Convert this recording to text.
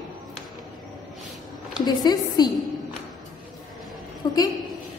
This is C. Okay.